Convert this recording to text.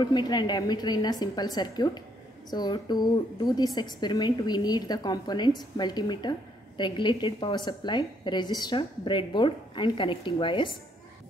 Voltmeter and ammeter in a simple circuit. So to do this experiment we need the components: multimeter, regulated power supply, resistor, breadboard and connecting wires.